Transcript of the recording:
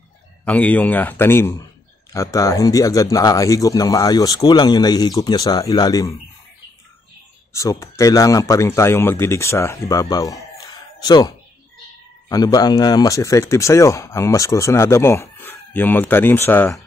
ang iyong tanim at hindi agad nakakahigop ng maayos. Kulang yung nahihigop niya sa ilalim. So kailangan pa rin tayong magdilig sa ibabaw. So ano ba ang mas effective sa'yo? Ang mas kursunada mo? Yung magtanim sa